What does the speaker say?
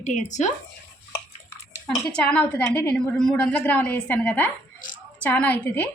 పెట్టేయచ్చు. మనకి చాలా అవుతుందండి. నేను 300 గ్రాములు వేసాను కదా, చాలా అవుతుంది.